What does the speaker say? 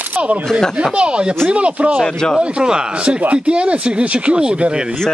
Provalo prima, boia, prima lo provi, Sergio, poi se ti tiene si riesce a chiudere.